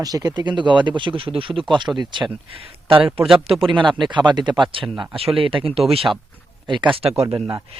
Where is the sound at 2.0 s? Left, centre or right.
Right.